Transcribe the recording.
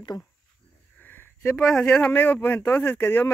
Sí, pues así es, amigos, pues entonces que Dios me